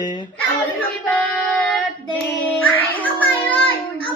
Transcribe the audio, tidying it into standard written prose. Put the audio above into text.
Happy birthday. เอาไปเลย